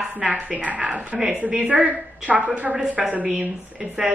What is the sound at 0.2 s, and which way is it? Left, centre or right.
A woman's voice, right.